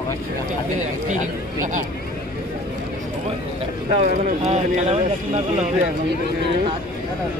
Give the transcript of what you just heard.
তাও এখনো।